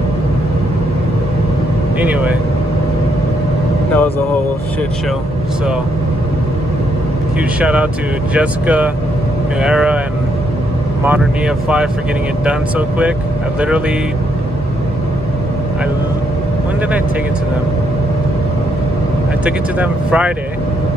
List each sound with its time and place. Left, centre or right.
2.0 s speech: centre
7.6 s speech: centre
11.1 s speech: centre
19.4 s speech: centre